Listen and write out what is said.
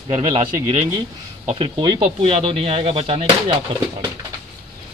घर में लाशें गिरेंगी और फिर कोई पप्पू यादव नहीं आएगा बचाने के लिए, आपका।